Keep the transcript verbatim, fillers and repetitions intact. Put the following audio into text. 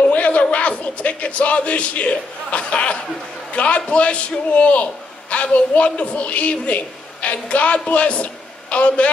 Where the raffle tickets are this year. God bless you all. Have a wonderful evening. And God bless America.